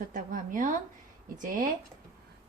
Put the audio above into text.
다고 하면 이제.